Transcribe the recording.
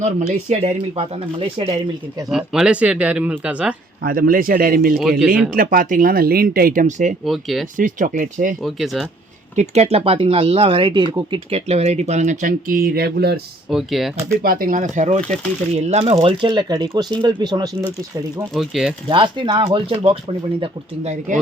ஒரு Malaysia diary milk பார்த்தா அந்த Malaysia diary milk இருக்கா sir. Malaysia dairy Milkha sir? அது Malaysia diary milk. லிண்ட்ல பார்த்தீங்களா அந்த lint items. Sweet chocolates. Okay sir. கிட்கேட்டில் பார்த்தீங்களா எல்லா வெரைட்டி இருக்கும். கிட்கேட்டில் வெரைட்டி பாருங்க, சங்கி, ரெகுலர்ஸ். அப்படி பார்த்தீங்களா அந்த ஃபெரோ சட்டி சரி எல்லாமே ஹோல்சேலில் கிடைக்கும். சிங்கிள் பீஸ் ஒன்று சிங்கிள் பீஸ் கிடைக்கும். ஜாஸ்தி நான் ஹோல்சேல் பாக்ஸ் பண்ணி பண்ணி தான் கொடுத்தீங்க தான் இருக்கேன்.